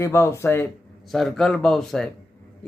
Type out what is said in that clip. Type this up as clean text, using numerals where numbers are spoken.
Bhausaheb, circle Bhausaheb.